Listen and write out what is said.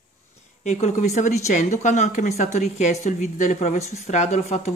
E quello che vi stavo dicendo, quando anche mi è stato richiesto il video delle prove su strada, l'ho fatto.